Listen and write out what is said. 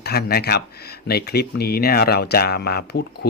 ท่านนะครับ ในคลิปนี้เนี่ยเราจะมาพูดคุ